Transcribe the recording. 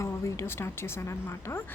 Video start చేశాను అనమాట.